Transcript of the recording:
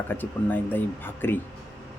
ताकाची पुन्हा एकदा ही भाकरी.